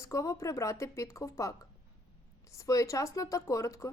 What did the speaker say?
Обов'язково прибрати під ковпак. Своєчасно та коротко.